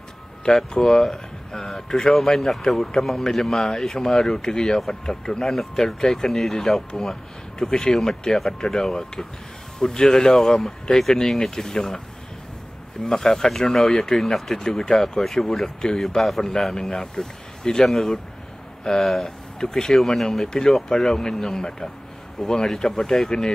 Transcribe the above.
ᑖᒃᑯᐊ ᑐᓴᐅᒪᐃᓐᓇᖅᑕᕗᑦ ᑕᒪᕐᒥᓕᒫᖅ ᐃᓱᒫᓘᑎᒋᔭᐅᖃᑦᑕᖅᑐᑦ, ᐊᓂᖅᑕᓗ ᑕᐃᑲᓃᓕᓚᐅᖅᐳᖓ ᑐᑭᓯᐅᒪᑦᑎᐊᖃᑦᑕᓚᐅᕋᒃᑭᑦ. ᐅᔾᔨᕆᓚᐅᕋᒪ ᑕᐃᑲᓃᙱᑎᓪᓗᖓ. ᐃᒻᒪᖄ ᖃᓪᓗᓇᐅᔭᑐᐃᓐᓇᖅᑎᓪᓗᒋᑦ ᑖᒃᑯᐊ ᓯᕗᓕᖅᑎᐅᔪᑦ Baffinland-ᒥᙶᖅᑐᑦ ᐃᓚᖓᒍᑦ ᑐᑭᓯᐅᒪᓂᕐᒥᒃ ᐱᓗᐊᖅᐸᓚᐅᙱᓐᓂᕐᒪᑕ. ᐅᕙᖓᓕ ᑕᕝᕙ ᑕᐃᑲᓃ